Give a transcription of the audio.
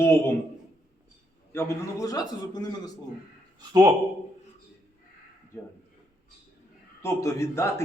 Словом. Я буду наближатися, зупини мене словом. Стоп! Ідеально. Тобто віддати.